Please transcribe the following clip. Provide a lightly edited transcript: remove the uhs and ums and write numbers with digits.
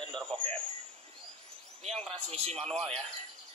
Dan door pocket. Ini yang transmisi manual ya.